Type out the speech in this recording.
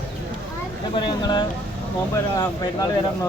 അതേപോലെ ഞങ്ങൾ നോമ്പ് വരാ, പെരുന്നാൾ വരാൻ.